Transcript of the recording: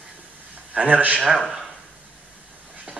Ɛni ra ccɛaw?